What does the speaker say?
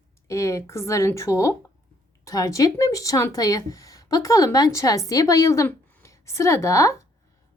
Kızların çoğu tercih etmemiş çantayı. Bakalım, ben Chelsea'ye bayıldım. Sırada.